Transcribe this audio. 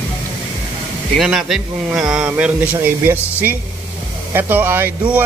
Tingnan natin kung meron din siyang ABS. See? Ito ay dual.